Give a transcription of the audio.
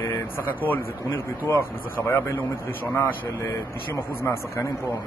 בסך הכל זה טורניר פיתוח וזו חוויה בינלאומית ראשונה של 90% מהשחקנים פה.